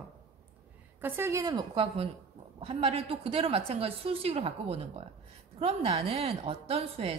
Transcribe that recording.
그러니까 슬기는 한 말을 또 그대로 마찬가지 수식으로 바꿔보는 거예요. 그럼 나는 어떤 수에서